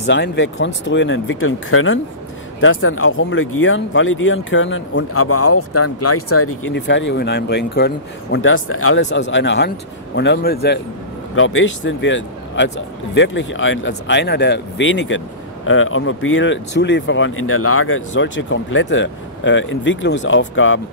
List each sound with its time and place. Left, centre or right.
0.0 s speech: left